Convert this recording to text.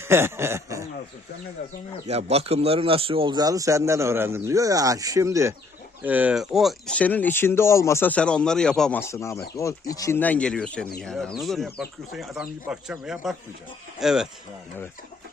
Ondan sonra sen ne dersen onu yap. Ya bakımları nasıl olacağını senden öğrendim diyor ya. Şimdi o senin içinde olmasa sen onları yapamazsın Ahmet. O içinden geliyor senin yani, anladın Ya bir şeye mı? bakıyorsan adam gibi bakacağım veya bakmayacaksın. Evet. Evet.